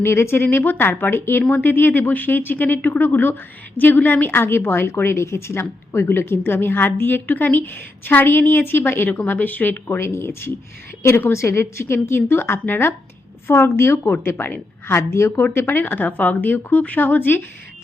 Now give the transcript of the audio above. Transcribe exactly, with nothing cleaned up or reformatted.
নেড়ে চেড়ে নেব। তারপরে এর মধ্যে দিয়ে দেবো সেই চিকেনের টুকরোগুলো যেগুলো আমি আগে বয়েল করে রেখেছিলাম। ওইগুলো কিন্তু আমি হাত দিয়ে একটুখানি ছাড়িয়ে নিয়েছি বা এরকমভাবে শ্রেড করে নিয়েছি। এরকম শ্রেডেড চিকেন কিন্তু আপনারা ফর্ক দিয়েও করতে পারেন, হাত দিয়েও করতে পারেন, অথবা ফর্ক দিয়েও খুব সহজে।